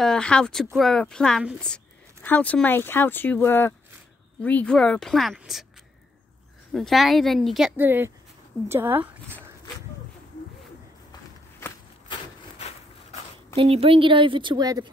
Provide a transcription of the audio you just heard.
How to grow a plant, how to regrow a plant. Okay, then you get the dirt. Then you bring it over to where the